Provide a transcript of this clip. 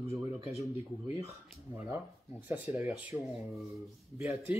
Vous aurez l'occasion de découvrir. Voilà, donc ça c'est la version BAT.